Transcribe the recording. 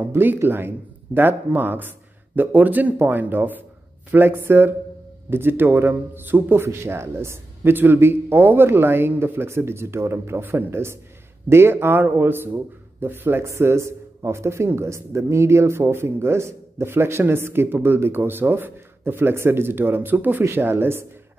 Oblique line that marks the origin point of flexor digitorum superficialis, which will be overlying the flexor digitorum profundus. They are also the flexors of the fingers. The medial four fingers, the flexion is capable because of the flexor digitorum superficialis.